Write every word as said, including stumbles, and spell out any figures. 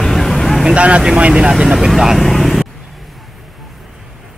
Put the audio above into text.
Puntahan natin yung mga hindi natin napuntahan.